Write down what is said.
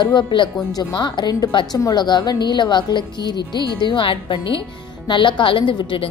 கருவேப்பிலை கொஞ்சமாக, 2 பச்சை மிளகாவை நீல வாக்கில் கீறிட்டு இதையும் ஆட் பண்ணி நல்லா கலந்து விட்டுடுங்க.